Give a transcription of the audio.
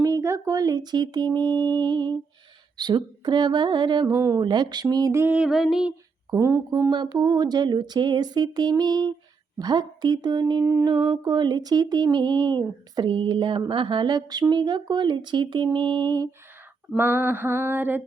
కొలిచితిమి. శుక్రవారము లక్ష్మీదేవని కుంకుమ పూజలు చేసితిమి. భక్తితో నిన్ను కొలిచితిమి, స్త్రీల మహాలక్ష్మిగా కొలిచితిమి. మహారతి.